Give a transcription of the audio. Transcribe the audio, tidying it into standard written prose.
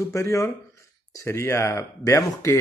Superior sería, veamos que